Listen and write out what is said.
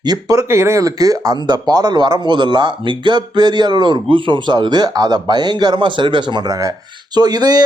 இப்போ இருக்க இளைஞர்களுக்கு அந்த பாடல் வரும்போதெல்லாம் மிகப்பெரிய அளவில் ஒரு கூஸ்பம்ஸ் ஆகுது. அதை பயங்கரமாக செலிப்ரேஷன் பண்ணுறாங்க. ஸோ இதையே